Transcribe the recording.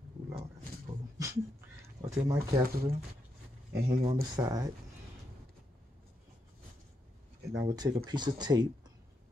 Ooh, Lord, I'll take my catheter and hang it on the side. And I will take a piece of tape.